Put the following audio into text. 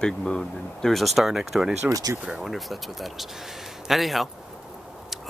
Big moon, and there was a star next to it, and he said it was Jupiter. I wonder if that's what that is. Anyhow,